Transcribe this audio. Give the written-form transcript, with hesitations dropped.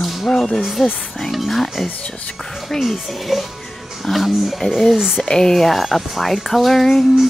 The world is this thing? That is just crazy. It is a applied coloring.